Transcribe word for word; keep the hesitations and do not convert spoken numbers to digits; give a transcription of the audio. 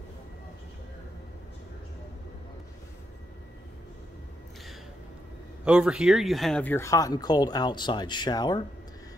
Over here you have your hot and cold outside shower.